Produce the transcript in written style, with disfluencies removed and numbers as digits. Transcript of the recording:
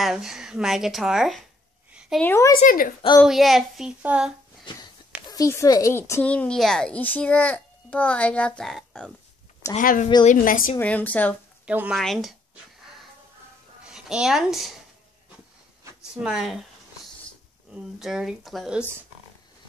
Have my guitar. And you know what I said? Oh yeah, FIFA 18. Yeah, you see that ball? I got that. I have a really messy room, so don't mind. And it's my dirty clothes.